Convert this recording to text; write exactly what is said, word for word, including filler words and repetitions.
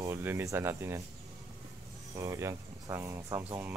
So, linisan natin yan. So, yan, isang Samsung.